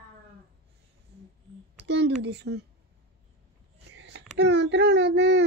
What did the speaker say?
Gonna do this one.